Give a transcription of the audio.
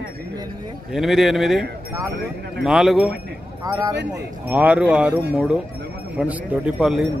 88 4 663. Friends, Doddipalli.